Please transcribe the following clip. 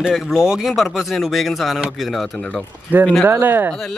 എൻ്റെ വ്ളോഗിങ് പർപ്പസിന് ഞാൻ ഉപയോഗിക്കുന്ന സാധനങ്ങളൊക്കെ ഇതിനകത്തുണ്ട് കേട്ടോ. ഇതെന്താലേ? അതല്ല.